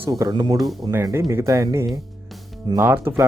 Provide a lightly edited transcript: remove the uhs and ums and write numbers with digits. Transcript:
ఒక 2-3 ఉన్నాయండి. మిగతా అన్ని నార్త్.